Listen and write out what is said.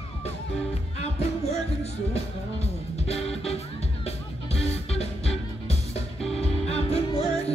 I've been working so hard. I've been working.